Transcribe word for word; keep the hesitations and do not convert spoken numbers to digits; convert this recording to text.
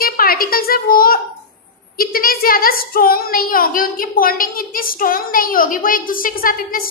Particles है वो इतने ज्यादा स्ट्रॉन्ग नहीं होंगे, उनकी बॉन्डिंग इतनी स्ट्रॉन्ग नहीं होगी, वो एक दूसरे के साथ इतने।